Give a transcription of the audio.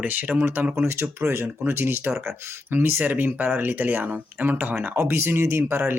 সেটা মূলত আমার কোনো কিছু প্রয়োজন, কোনো জিনিস দরকার। Mi serve imparare l'italiano, এমনটা হয় না। Ho bisogno di imparare।